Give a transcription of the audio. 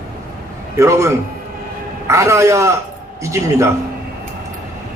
여러분, 알아야 이깁니다.